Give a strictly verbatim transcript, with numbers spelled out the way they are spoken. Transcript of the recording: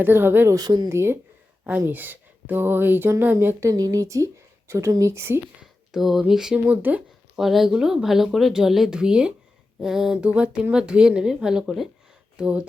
আমাদের হবে রসুন দিয়ে আমিষ। তো এই জন্য আমি একটা নিয়ে নিয়েছি ছোটো মিক্সি। তো মিক্সির মধ্যে কড়াইগুলো ভালো করে জলে ধুয়ে দুবার তিনবার ধুয়ে নেবে ভালো করে। তো।